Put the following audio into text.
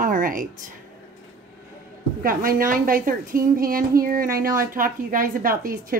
All right. I've got my 9 by 13 pan here, and I know I've talked to you guys about these